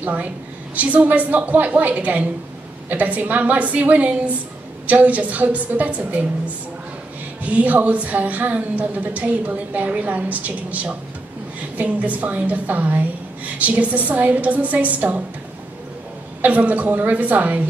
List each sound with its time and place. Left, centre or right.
0.0 s a woman's voice: right
7.4 s a woman's voice: right
16.3 s a woman's voice: right